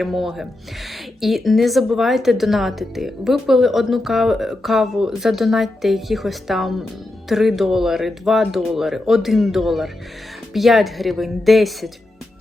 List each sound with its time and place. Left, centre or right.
0.0 s a woman's voice: centre